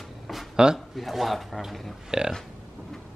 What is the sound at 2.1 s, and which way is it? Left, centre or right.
Speech, right.